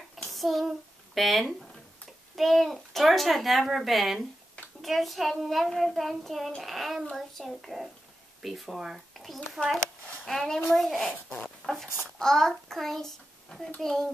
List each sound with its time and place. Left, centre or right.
0.3 s child singing: centre
2.3 s a child's voice: centre